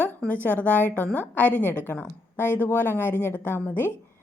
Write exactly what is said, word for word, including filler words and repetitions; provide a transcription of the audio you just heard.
ഒന്ന് ചെറുതായിട്ടൊന്ന് അരിഞ്ഞെടുക്കണം. ദാ ഇതുപോലെ അങ്ങ് അരിഞ്ഞെടുത്താൽ മതി.